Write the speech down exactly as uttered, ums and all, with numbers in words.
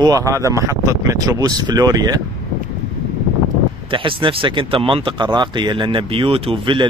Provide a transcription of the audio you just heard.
هو هذا محطة متروبوس فلوريا. تحس نفسك انت منطقة راقية لأن بيوت وفلل.